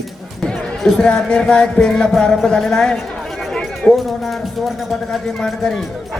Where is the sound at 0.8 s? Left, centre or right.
Centre.